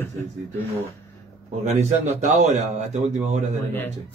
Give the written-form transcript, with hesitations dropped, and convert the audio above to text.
Sí, estuvimos organizando hasta ahora, hasta últimas horas de la noche.